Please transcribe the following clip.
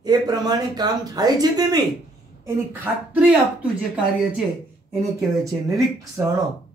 એ પ્રમાણે કામ થાય છે કે નહીં એની ખાતરી આપતું જે કાર્ય છે એને કહેવાય છે નિરીક્ષણ.